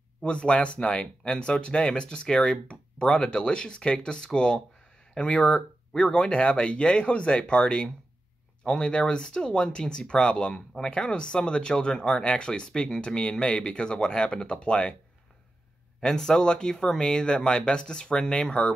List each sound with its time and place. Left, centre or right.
0.2 s speech: centre
16.0 s speech: centre